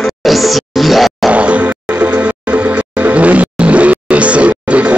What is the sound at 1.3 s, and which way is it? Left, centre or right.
Music, right.